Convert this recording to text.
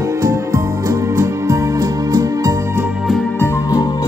(no speech)